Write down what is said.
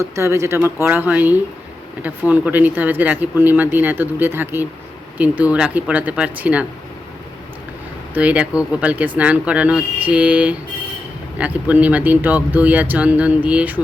করতে হবে, যেটা আমার করা হয়নি। একটা ফোন করে নিতে হবে। আজকে রাখি পূর্ণিমার দিন, এত দূরে থাকি কিন্তু রাখি পরাতে পারছি না। তো এই দেখো গোপালকে স্নান করানো হচ্ছে রাখি পূর্ণিমার দিন, টক দই আর চন্দন দিয়ে।